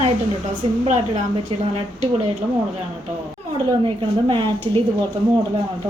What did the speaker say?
ആയിട്ടുണ്ട് കേട്ടോ. സിമ്പിളായിട്ട് ഇടാൻ പറ്റിയുള്ള നല്ല അടിപൊളിയായിട്ടുള്ള മോഡലാണ് കേട്ടോ. മോഡൽ വന്നേക്കുന്നത് മാറ്റിൽ ഇതുപോലത്തെ മോഡലാണ് കേട്ടോ.